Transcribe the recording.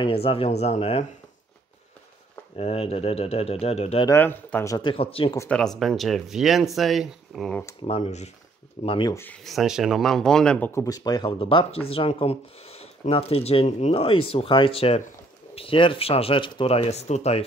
Zawiązane. Także tych odcinków teraz będzie więcej. Mam już. W sensie, no mam wolne, bo Kubuś pojechał do babci z Żanką na tydzień. No i słuchajcie, pierwsza rzecz, która jest tutaj.